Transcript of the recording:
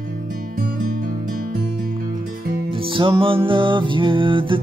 Did someone love you? Did